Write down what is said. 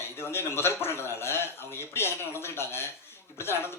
இது வந்து எனக்கு முதல் படம்ன்றதுனால அவங்க எப்படி என்கிட்ட நடந்துக்கிட்டாங்க, இப்படி தான் நடந்து.